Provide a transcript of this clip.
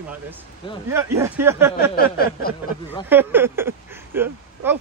Like this. Yeah. Yeah. Oh.